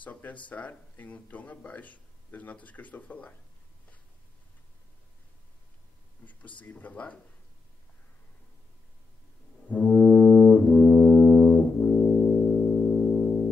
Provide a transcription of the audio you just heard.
Só pensar em um tom abaixo das notas que eu estou a falar. Vamos prosseguir para lá.